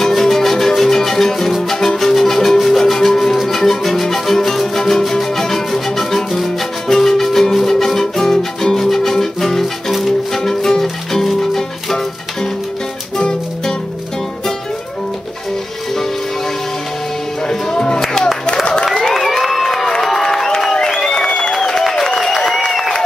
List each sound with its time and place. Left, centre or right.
0.1 s music: centre
8.7 s music: centre
13.2 s music: left
17.5 s music: left
19.1 s crowd: centre
21.5 s a sound: centre
22.2 s applause: centre
22.7 s a sound: centre